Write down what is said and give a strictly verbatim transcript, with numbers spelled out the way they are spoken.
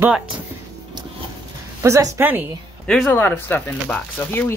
But Possessed Penny, there's a lot of stuff in the box. So here we